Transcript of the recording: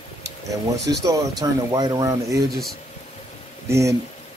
And once it starts turning white around the edges, then